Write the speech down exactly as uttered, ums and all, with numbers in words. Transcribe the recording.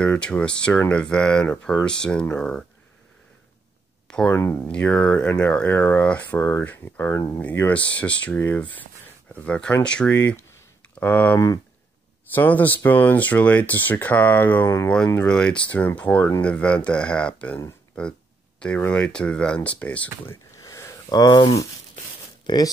To a certain event or person or important year in our era for our U S history of the country. Um, some of the spoons relate to Chicago and one relates to an important event that happened, but they relate to events basically. Um, basically.